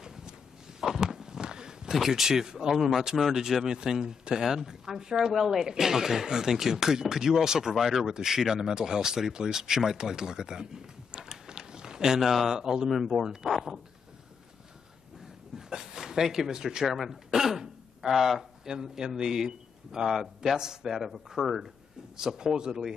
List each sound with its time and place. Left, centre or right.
0.0 s walk: centre
0.7 s a sound: centre
2.0 s speech: centre
15.5 s speech: centre
16.8 s speech: centre
20.9 s speech: centre
22.1 s speech: centre